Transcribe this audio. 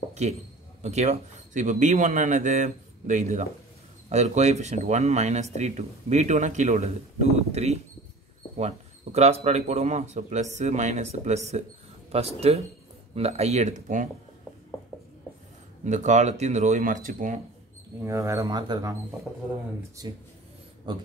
K. ஓகேவா? So இப்போ B one என்னது? இந்த இதுதான். அதோட coefficient 1 -3 2. B டூனா கீழே உள்ளது 2 3 1. இப்போ கிராஸ் ப்ராடக்ட் போடுவோமா? So plus minus plus. First இந்த ஐ எடுத்துப்போம். இந்த காலத்தையும் இந்த ரோவையும் மறைச்சிப்போம். இங்கே வேறு மார்க்கர் காணும், பக்கத்தில் தான் இருந்துச்சு. ஓகே.